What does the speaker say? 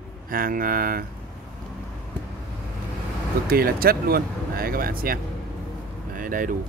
Hàng cực kỳ là chất luôn. Đấy các bạn xem. Đấy, đầy đủ.